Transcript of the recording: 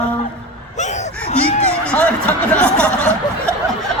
이 게임이 아, 잠깐만.